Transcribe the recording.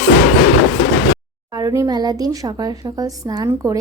বারুণী মেলার দিন সকাল সকাল স্নান করে।